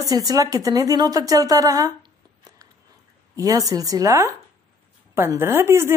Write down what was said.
सिलसिला कितने दिनों तक चलता रहा? यह सिलसिला 15-20 दिन।